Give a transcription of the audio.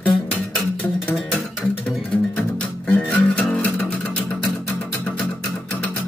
(no speech)